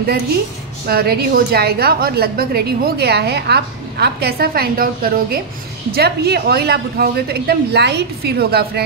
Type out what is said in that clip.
अंदर ही रेडी हो जाएगा और लगभग रेडी हो गया है। आप कैसा फाइंड आउट करोगे, जब ये ऑयल आप उठाओगे तो एकदम लाइट फील होगा फ्रेंड।